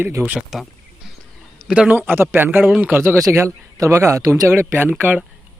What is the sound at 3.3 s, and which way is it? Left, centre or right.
Speech, right.